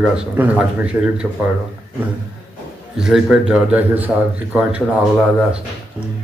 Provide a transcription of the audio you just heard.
گژھُن، ختمہِ شریٖف چھُ پَرُن۔ یِتھَے پٲٹھۍ 10 دۄہ حِساب چھِ، کٲنٛسہِ چھُنہٕ اولاد آسان۔